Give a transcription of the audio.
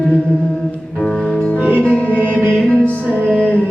Beni bilse.